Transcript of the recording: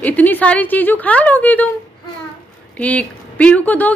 इतनी सारी चीजें खा लोगी तुम? हाँ। ठीक, पीहू को दो।